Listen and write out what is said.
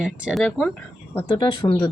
যাচ্ছে। দেখুন কতটা সুন্দর।